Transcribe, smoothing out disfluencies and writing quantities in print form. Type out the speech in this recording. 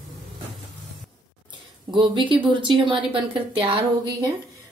गोभी की भुर्जी हमारी बनकर तैयार हो गई है।